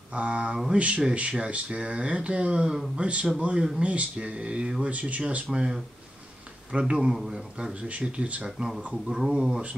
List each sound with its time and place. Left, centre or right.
0.1 s speech: right
7.9 s speech: right
8.5 s speech: centre